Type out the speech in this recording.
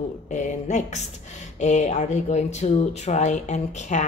next? Are they going to try and